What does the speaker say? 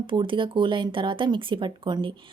పూర్తిగా కూల్ అయిన తర్వాత మిక్సీ పట్టుకోండి.